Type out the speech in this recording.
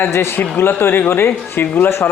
যে শীটগুলো তৈরি করি, শীটগুলো।